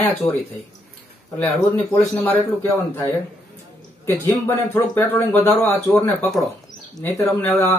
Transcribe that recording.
અહીંયા ચોરી થઈ. એટલે હળવદની પોલીસને મારે એટલું કહેવાનું થાય કે જીમ બને થોડુંક પેટ્રોલિંગ વધારો, આ ચોરને પકડો, નહીતર અમને હવે.